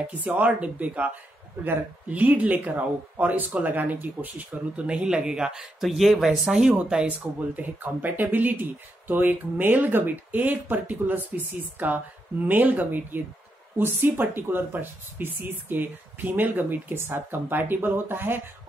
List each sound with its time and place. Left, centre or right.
0.2 s speech: centre
7.1 s speech: centre